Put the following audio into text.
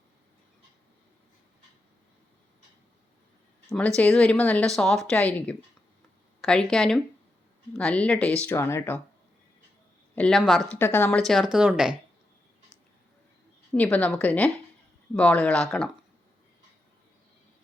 നമ്മൾ ചെയ്ത് വരുമ്പോൾ നല്ല സോഫ്റ്റായിരിക്കും, കഴിക്കാനും നല്ല ടേസ്റ്റുമാണ് കേട്ടോ. എല്ലാം വറുത്തിട്ടൊക്കെ നമ്മൾ ചേർത്തതുകൊണ്ടേ. ഇനിയിപ്പോൾ നമുക്കിതിനെ ബോളുകളാക്കണം.